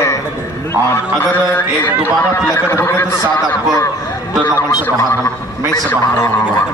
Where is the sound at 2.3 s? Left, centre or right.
Left.